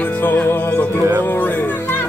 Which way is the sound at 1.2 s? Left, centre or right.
Left.